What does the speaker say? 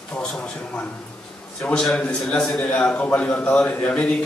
Todos somos seres humanos. Cebolla, en el desenlace de la Copa Libertadores de América.